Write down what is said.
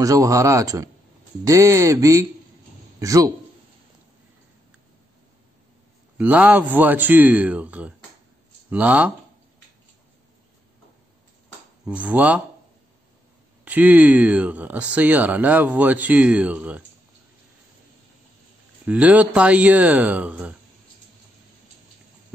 مجوهرات. Des bijoux. La voiture. La voiture. السيارة. La voiture. Le tailleur.